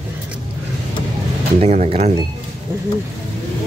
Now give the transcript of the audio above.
Tengan de grande.